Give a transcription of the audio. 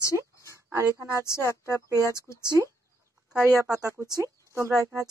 আর এখানে আছে একটা পেঁয়াজ কুচি, কারিয়া পাতা কুচি। তোমরা এখানে